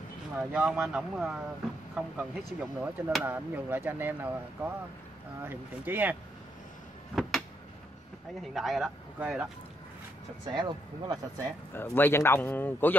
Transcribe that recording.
Nhưng mà do ông anh ổng không cần thiết sử dụng nữa cho nên là anh nhường lại cho anh em nào có thiện chí ha. Thấy hiện đại rồi đó, ok rồi đó, sạch sẽ luôn, cũng rất là sạch sẽ. Về vận động của.